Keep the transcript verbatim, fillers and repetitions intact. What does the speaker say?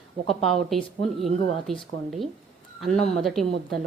ఒక పావు tea spoon ఇంగువ తీసుకోండి. అన్నం మొదటి ముద్దలో.